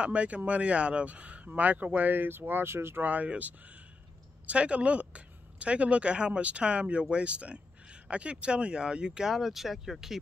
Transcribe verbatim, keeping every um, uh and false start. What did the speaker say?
Making money out of microwaves, washers, dryers, take a look. Take a look at how much time you're wasting. I keep telling y'all, you gotta check your key.